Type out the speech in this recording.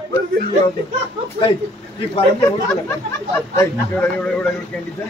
दाइ, एउटा एउटा एउटा एउटा क्यान्डी छ।